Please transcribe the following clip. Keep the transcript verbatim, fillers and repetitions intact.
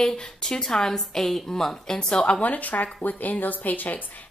Two times a month. And so I want to track within those paychecks.